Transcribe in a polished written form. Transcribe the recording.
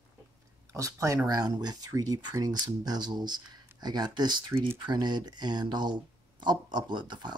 I was playing around with 3D printing some bezels. I got this 3D printed, and I'll upload the file.